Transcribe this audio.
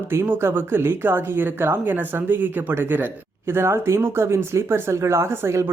திமுகவுக்கு லீக் ஆகியிருக்கலாம் என சந்தேகிக்கப்படுகிறது. இதனால் திமுகவின் ஸ்லீப்பர் செல்களாக செயல்படும்.